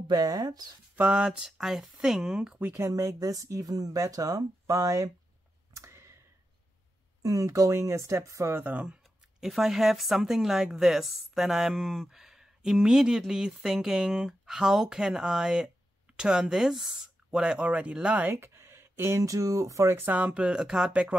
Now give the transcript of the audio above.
Bad, but I think we can make this even better by going a step further. If I have something like this, then I'm immediately thinking, how can I turn this, what I already like, into, for example, a card background.